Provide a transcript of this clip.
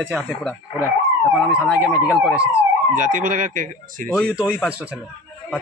হাতে পুরা পুরা। এখন আমি থানায় গিয়ে মেডিকেল করে এসেছি। জাতীয় পতাকা কে ছিঁড়েছে? ওই তো ওই পাঁচটা ছেলে।